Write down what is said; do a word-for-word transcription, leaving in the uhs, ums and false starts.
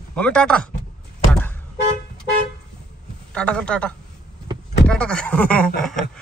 Mummy Tata Tata Tata कर, टाटा टाटा कर।